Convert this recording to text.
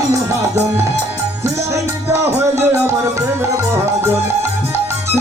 মহাজন। শ্রীরাধিকা হয়ে যে আমার প্রেমের মহাজন।